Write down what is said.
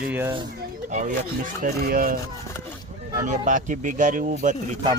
अहो एक मिस्त्री आणि बाकी बिगारी उभत रिकाम.